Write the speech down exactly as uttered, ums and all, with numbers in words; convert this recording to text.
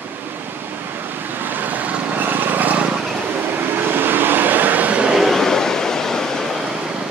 (no speech)